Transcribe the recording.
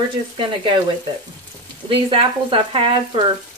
We're just going to go with it. These apples I've had for